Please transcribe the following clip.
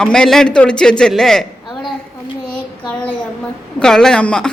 അമ്മ എല്ലാം എടുത്ത് ഒളിച്ചു വെച്ചല്ലേ? അവിടെ അമ്മയെ കള്ളയമ്മ. കള്ളനമ്മ.